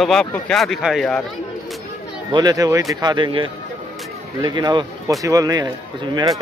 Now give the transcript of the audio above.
अब आपको क्या दिखाए यार, बोले थे वही दिखा देंगे, लेकिन अब पॉसिबल नहीं है। उसमें मेरा।